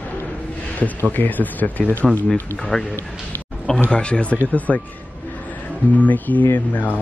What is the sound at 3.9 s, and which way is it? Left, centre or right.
Speech, left.